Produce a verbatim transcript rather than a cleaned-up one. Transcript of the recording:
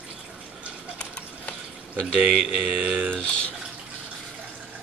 The date is